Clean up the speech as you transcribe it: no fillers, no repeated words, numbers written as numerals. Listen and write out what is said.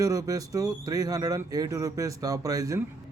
Rupees to 380 rupees top price in.